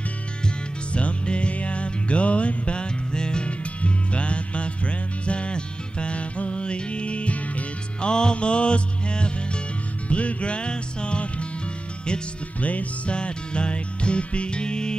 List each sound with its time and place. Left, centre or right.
0.9 s music: left
3.4 s music: left
8.0 s music: left
10.0 s music: left
12.5 s music: left
13.1 s music: left